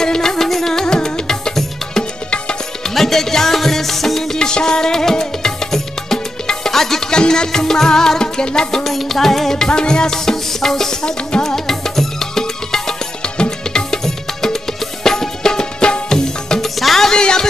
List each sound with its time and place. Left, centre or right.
0.0 s music: centre
4.4 s music: centre
7.1 s music: centre
8.8 s music: centre
9.7 s music: left
13.2 s music: left
13.8 s music: centre
16.6 s music: centre
17.1 s a sound: centre